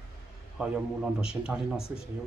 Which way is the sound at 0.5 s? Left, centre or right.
Centre.